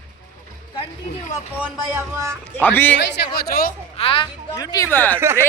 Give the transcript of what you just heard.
Continue પવનભાઈ આવવા. અભી જોઈ શકો છો આ યુટ્યુબર.